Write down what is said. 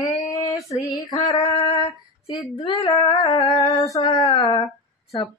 శ్రీకర చిద్విలాస.